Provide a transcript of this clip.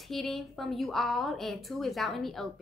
Hidden from you all, and two is out in the open.